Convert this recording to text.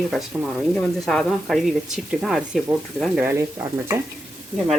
கஷ்டமாக இருக்கும். இங்கே வந்து சாதம் கழுவி வச்சுட்டு தான் அரிசியை போட்டுட்டு தான் இந்த வேலையை ஆரம்பித்தேன். இங்கே.